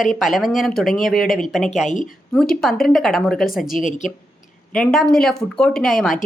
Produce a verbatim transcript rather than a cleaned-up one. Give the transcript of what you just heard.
പലവ്യഞ്ജനം തുടങ്ങിയവയുടെ വിൽപ്പനയ്ക്കായി നൂറ്റി പന്ത്രണ്ട് കടമുറികൾ സജ്ജീകരിക്കും. രണ്ടാം നില ഫുഡ് കോർട്ടിനായി മാറ്റി.